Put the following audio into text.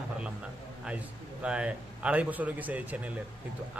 পারলাম না। আজ প্রায় 2.5 বছর হয়ে গেছে এই চ্যানেলের, কিন্তু।